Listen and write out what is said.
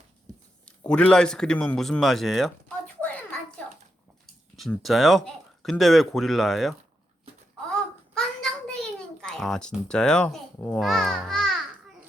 고릴라 아이스크림은 무슨 맛이에요? 초콜릿 맛이요. 진짜요? 네. 근데 왜 고릴라예요? 검정색이니까요. 아, 진짜요? 네. 우와. 아.